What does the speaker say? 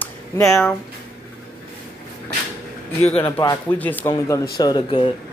Now, you're going to block. We're just only going to show the good.